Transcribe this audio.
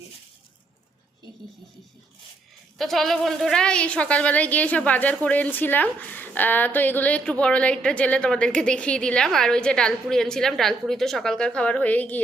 তো চলো বন্ধুরা, এই সকালবেলায় গিয়ে সব বাজার করে এনেছিলাম। তো এগুলো একটু বড় লাইটটা জেলে তোমাদেরকে দেখিয়ে দিলাম। আর ওই যে ডালপুরি এনেছিলাম, ডালপুরি তো সকালকার খাবার হয়েই গিয়ে।